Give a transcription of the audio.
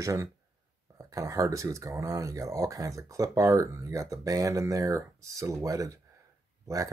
Kind of hard to see what's going on. You got all kinds of clip art, and you got the band in there, silhouetted, black.